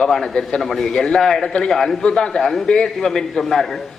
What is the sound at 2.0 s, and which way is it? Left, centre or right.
Speech, left.